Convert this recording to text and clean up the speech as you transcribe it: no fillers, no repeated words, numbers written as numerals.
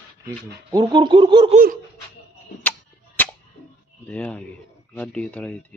ठीक है। कुर, कुर, कुर, कुर, कुर। दे आगे, गाड़ी के तले थी।